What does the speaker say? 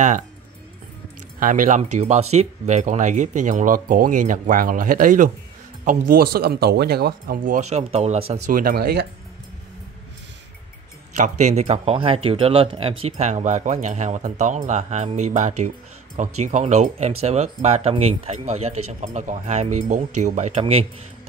25 triệu bao ship. Về con này ghép với dòng loa cổ nghe nhạc vàng là hết ý luôn. Ông vua xuất âm tụ nha các bác, ông vua xuất âm tụ là Sansui 5000X á. Cọc tiền thì cọc khoảng 2 triệu trở lên, em ship hàng và các bác nhận hàng và thanh toán là 23 triệu. Còn chuyển khoản đủ em sẽ bớt 300.000 thẳng vào giá trị sản phẩm là còn 24 triệu 700 nghìn.